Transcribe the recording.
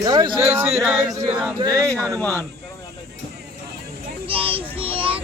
Jai Sriram, Sriram, Jai Hanuman. Jai Sriram.